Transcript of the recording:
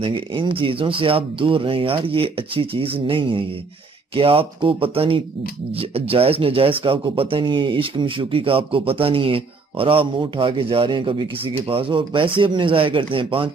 देंगे। इन चीज़ों से आप दूर रहें यार, ये अच्छी चीज़ नहीं है। ये कि आपको पता नहीं जायज़ नाजायज़ का आपको पता नहीं है, इश्क मशूकी का आपको पता नहीं है, और आप मुंह उठा के जा रहे हैं कभी किसी के पास और पैसे अपने ज़ाया करते हैं। 5।